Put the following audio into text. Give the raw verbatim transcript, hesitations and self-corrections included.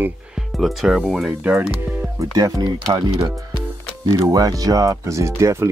Look terrible when they dirty, but definitely car need a need a wax job because it's definitely.